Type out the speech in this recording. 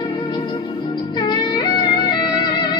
(no speech)